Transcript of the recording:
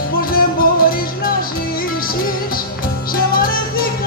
Πως δεν μπορείς να ζήσεις, σε βαρέθηκα.